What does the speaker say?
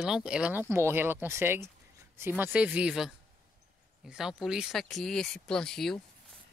Ela não morre, ela consegue se manter viva. Então por isso aqui esse plantio.